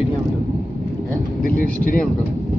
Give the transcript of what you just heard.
স্টেডিয়ামটা, হ্যাঁ, দিল্লির স্টেডিয়ামটা।